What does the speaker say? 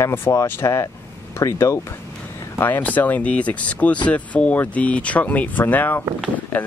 Camouflaged hat, pretty dope. I am selling these exclusive for the truck meet for now, and